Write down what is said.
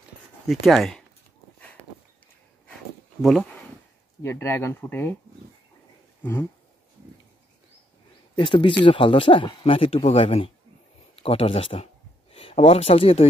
ये क्या है बोलो? ये ड्रैगन फ्रूट है। यस्तो बिच बिचमा फल्दो रहेछ, माथि टुप्पो गए पनि कटर जस्तो। अब अर्को साल चाहिँ यो।